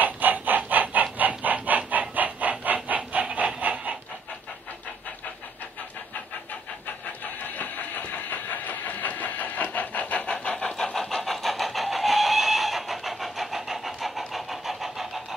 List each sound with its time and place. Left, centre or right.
0.0 s chicken: right
1.1 s a sound: right
7.1 s vehicle: left
10.3 s vehicle: left
10.8 s vehicle: centre
11.2 s vehicle: centre